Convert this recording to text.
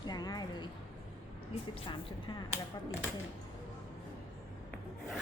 อย่างง่ายเลย 23.5 แล้วก็ตีเส้น